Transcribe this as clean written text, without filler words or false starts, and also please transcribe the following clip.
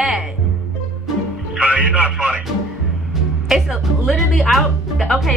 You're not funny. It's literally out. Okay,